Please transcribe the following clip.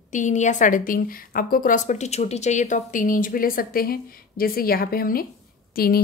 3 या 3.5। आपको क्रॉस पट्टी छोटी चाहिए तो आप 3 इंच भी ले सकते हैं। जैसे यहाँ पे हमने 3 इंच।